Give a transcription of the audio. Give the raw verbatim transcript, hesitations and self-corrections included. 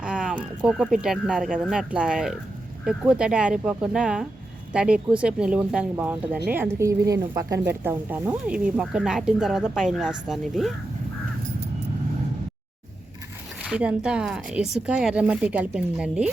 Cocopeat అంటున్నారు కదండి, అట్లా ఎక్కువ తడి ఆరిపోకుండా తడి ఎక్కువసేపు నిలువ ఉండటానికి బాగుంటుందండి. అందుకే ఇవి నేను పక్కన పెడతా ఉంటాను. ఇవి మొక్క నాటిన తర్వాత పైన వేస్తాను ఇవి. ఇదంతా ఇసుక ఎర్రమట్టి కలిపిందండి.